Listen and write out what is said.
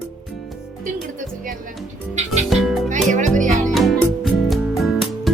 கொடுத்து வச்சிருக்கேன்ல, நான் எவ்வளவு பெரிய ஆளு.